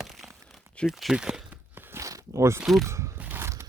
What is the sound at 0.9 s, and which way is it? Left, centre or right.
Speech, centre.